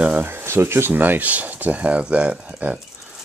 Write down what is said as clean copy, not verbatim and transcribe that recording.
So it's just nice to have that at